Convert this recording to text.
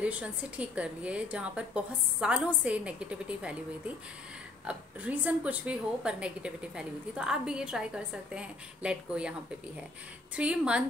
से ठीक कर लिए, जहाँ पर बहुत सालों से नेगेटिविटी फैली हुई थी। अब रीज़न कुछ भी हो पर नेगेटिविटी फैली हुई थी, तो आप भी ये ट्राई कर सकते हैं। Let go यहाँ पे भी है। 3 मंथ।